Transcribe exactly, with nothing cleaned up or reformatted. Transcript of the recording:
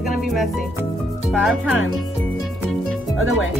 It's gonna be messy. Five times. Other way.